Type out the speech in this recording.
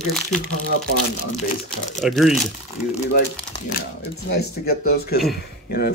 Get too hung up on base cards. Agreed. We like, you know, it's nice to get those because, you know,